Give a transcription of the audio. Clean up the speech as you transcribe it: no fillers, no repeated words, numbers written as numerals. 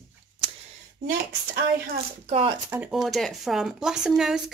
Next, I have got an order from Blossomnose